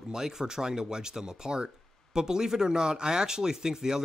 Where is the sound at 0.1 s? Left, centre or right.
Centre.